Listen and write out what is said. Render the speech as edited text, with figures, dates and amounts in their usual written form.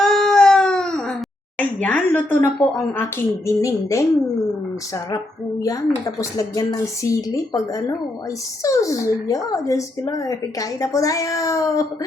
Ayan, luto na po ang aking dinengdeng. Sarap po yan. Tapos lagyan ng sili pag ano. Ay, sus! Yeah, Diyos ko Lord. Kain na po tayo.